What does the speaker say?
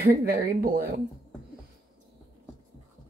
Very, very blue.